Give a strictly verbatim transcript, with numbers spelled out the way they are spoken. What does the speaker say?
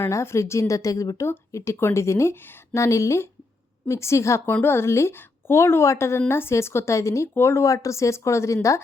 ಫ್ರಿಜ್ಜಿಂದ ತೆಗೆದುಬಿಟ್ಟು ಇಟ್ಟುಕೊಂಡಿದ್ದೀನಿ. ನಾನಿಲ್ಲಿ ಮಿಕ್ಸಿಗೆ ಹಾಕ್ಕೊಂಡು ಅದರಲ್ಲಿ ಕೋಲ್ಡ್ ವಾಟರನ್ನು ಸೇರಿಸ್ಕೊತಾ ಇದ್ದೀನಿ. Cold water ಸೇರಿಸ್ಕೊಳ್ಳೋದ್ರಿಂದ.